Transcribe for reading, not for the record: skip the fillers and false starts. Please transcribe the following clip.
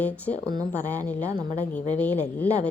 പ്രത്യേകിച്ച് ഒന്നും പറയാനില്ല. നമ്മുടെ ഗിവ് അവേയിൽ എല്ലാവരും.